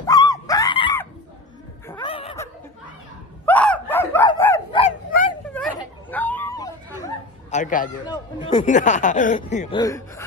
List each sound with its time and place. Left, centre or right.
0.0 s dog: centre
1.9 s snicker: centre
3.4 s dog: centre
5.5 s a sound: centre
7.5 s a sound: left
8.1 s speech: centre